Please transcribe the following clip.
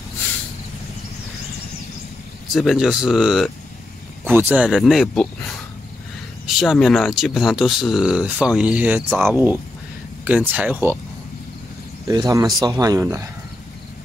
这边就是古寨的内部，下面呢基本上都是放一些杂物跟柴火，为他们烧饭用的。